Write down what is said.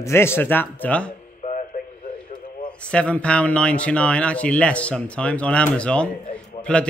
This adapter, £7.99, actually less sometimes on Amazon. Plugged